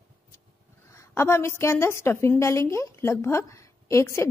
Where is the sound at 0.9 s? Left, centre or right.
Left.